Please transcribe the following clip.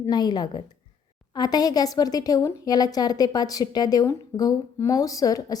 नाही लागत. आता हे गॅसवरती ठेवून याला 4 ते 5 शिट्ट्या देऊन गहू मऊसर.